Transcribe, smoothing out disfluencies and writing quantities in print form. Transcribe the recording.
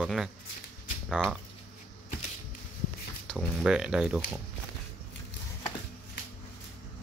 Này. Đó. Thùng bệ đầy đủ.